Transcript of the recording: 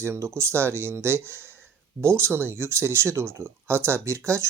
29 tarihinde borsanın yükselişi durdu. Hatta birkaç